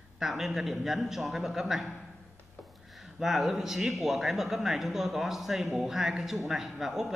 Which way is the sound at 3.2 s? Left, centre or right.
Centre.